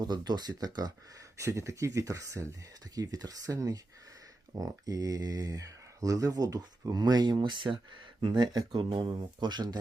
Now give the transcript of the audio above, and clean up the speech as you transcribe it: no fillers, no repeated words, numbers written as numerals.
Досить така. Сьогодні такий вітер сильний, такий вітер сильний. О, і лили воду, миємося, не економимо кожен день.